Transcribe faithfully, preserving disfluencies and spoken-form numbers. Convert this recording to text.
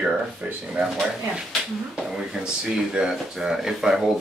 Here, facing that way. Yeah. Mm-hmm. And we can see that uh, if I hold